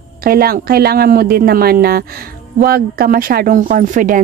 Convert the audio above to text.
Kailangan mo din naman na wag ka masyadong confident.